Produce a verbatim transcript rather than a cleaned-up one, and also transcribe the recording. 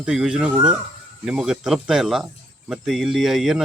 ಯೋಜನೆಗಳು ನಿಮಗೆ ತಲುಪ್ತಾ ಇಲ್ಲ. ಮತ್ತು ಇಲ್ಲಿಯ ಏನು.